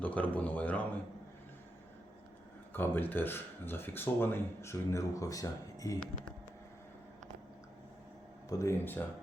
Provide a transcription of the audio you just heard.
До карбонової рами. Кабель теж зафіксований, щоб він не рухався. І подивимося.